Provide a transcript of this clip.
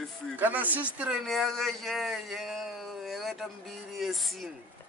Kana sistreni yakaita mbiri yesini.